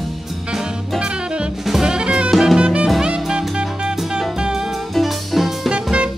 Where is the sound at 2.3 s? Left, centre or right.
Centre.